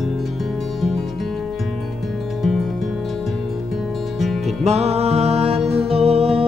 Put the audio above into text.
Did my Lord.